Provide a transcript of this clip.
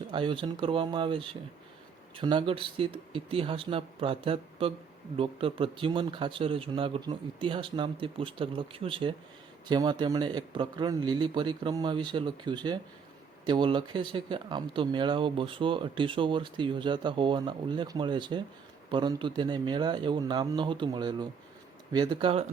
આયોજન કરવામાં આવે છે. જુનાગઢ સ્થિત ઇતિહાસના પ્રાધ્યાપક ડૉક્ટર પ્રદ્યુમન ખાચરે જુનાગઢનો ઇતિહાસ નામથી પુસ્તક લખ્યું છે, જેમાં તેમણે એક પ્રકરણ લીલી પરિક્રમા વિશે લખ્યું છે. તેઓ લખે છે કે આમ તો મેળાઓ 200-250 વર્ષથી યોજાતા હોવાના ઉલ્લેખ મળે છે, પરંતુ તેને મેળા એવું નામ નહોતું મળેલું. વેદકાળ.